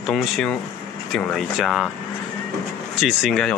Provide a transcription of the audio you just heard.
东兴订了一家，这次应该要。